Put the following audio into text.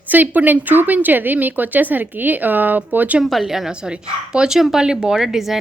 So ఇప్పుడు నేను చూపించేది మీకు వచ్చేసరికి Pochampally, sorry, Pochampally border design.